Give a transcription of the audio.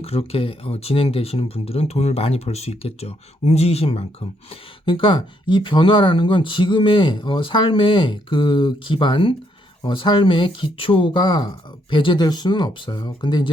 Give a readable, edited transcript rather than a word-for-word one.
그렇게 진행되시는 분들은 돈을 많이 벌 수 있겠죠. 움직이신 만큼. 그러니까 이 변화라는 건 지금의 삶의 그 기반, 삶의 기초가 배제될 수는 없어요. 근데 이제